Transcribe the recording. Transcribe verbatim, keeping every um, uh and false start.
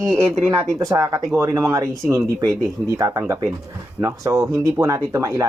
I-entry natin to sa kategory ng mga racing, hindi pwede, hindi tatanggapin, no? So hindi po natin to maila.